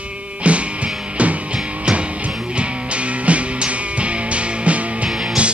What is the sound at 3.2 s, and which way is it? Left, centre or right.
Music, right.